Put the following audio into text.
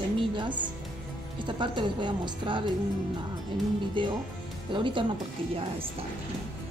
Semillas. Esta parte les voy a mostrar en un video, pero ahorita no porque ya es tarde, ¿no?